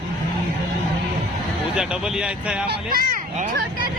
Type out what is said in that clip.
उद्या डबल यायचं आहे आम्हाला. हा?